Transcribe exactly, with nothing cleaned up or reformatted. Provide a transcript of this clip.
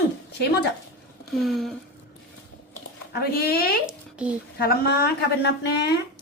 সেই মজা। হুম। আরোহী। কি? খালাম্মা, খাবেন না আপনি?